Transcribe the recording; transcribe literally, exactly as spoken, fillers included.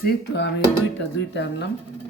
তো আমি দুইটা দুইটা আনলাম।